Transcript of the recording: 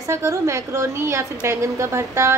ऐसा करो, मैक्रोनी या फिर बैंगन का भरता।